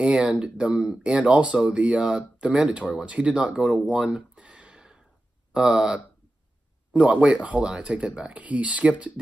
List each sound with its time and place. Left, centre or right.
0.0 s speech: right
4.1 s a sound: right
5.5 s speech: centre; by 9.2 s right